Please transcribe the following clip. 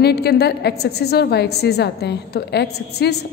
के अंदर x axis और वाई एक्सिस आते हैं, तो एक्स एक्सिस।